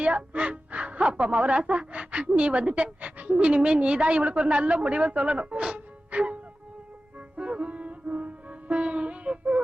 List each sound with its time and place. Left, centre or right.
0.0 s speech: right
7.3 s music: right